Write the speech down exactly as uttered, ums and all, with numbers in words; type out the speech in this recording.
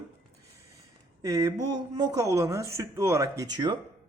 E, bu moka olanı sütlü olarak geçiyor.